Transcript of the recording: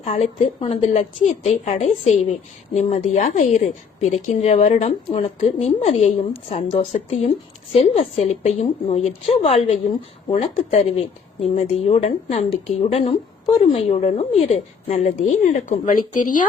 அழைத்து உனது லட்சியத்தை அடைய செய்வேன். நிம்மதியாக இரு. பிறக்கின்ற வருடம் உனக்கு நிம்மதியையும் சந்தோஷத்தையும் செல்வ செழிப்பையும் நோயற்ற வாழ்வையும் உனக்கு தருவேன். நிம்மதியுடன் நம்பிக்கையுடனும் பொறுமையுடனும் இரு. நல்லதே நடக்கும். வழி தெரியா.